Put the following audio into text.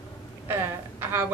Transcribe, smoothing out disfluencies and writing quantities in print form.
I